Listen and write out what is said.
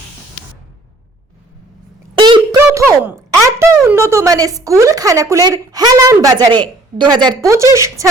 এই প্রথম এত উন্নত মানের স্কুল খানাকুলের হেলান বাজারে। 2025।